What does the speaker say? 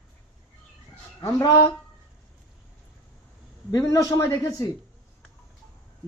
আমরা বিভিন্ন সময় দেখেছি।